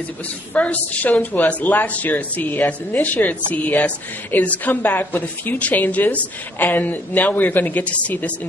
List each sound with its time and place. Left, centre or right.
0.6 s a woman's voice: centre